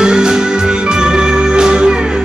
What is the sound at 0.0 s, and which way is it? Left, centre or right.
Music, centre.